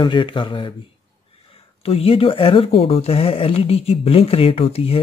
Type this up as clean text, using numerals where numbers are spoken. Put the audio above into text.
Generate कर रहा है अभी। तो ये जो एरर कोड होता है, एलईडी की ब्लिंक रेट होती है।